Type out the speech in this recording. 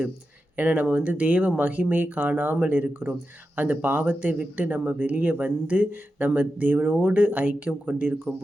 ஏன்னா நம்ம வந்து தேவ மகிமையை காணாமல் இருக்கிறோம். அந்த பாவத்தை விட்டு நம்ம வெளியே வந்து நம்ம தேவனோடு ஐக்கியம் கொண்டிருக்கும்.